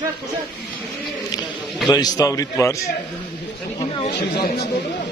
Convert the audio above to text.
Burada istavrit var.